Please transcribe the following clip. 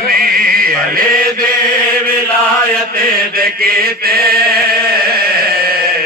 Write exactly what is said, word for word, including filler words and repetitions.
अली दी विलायत दे कीते।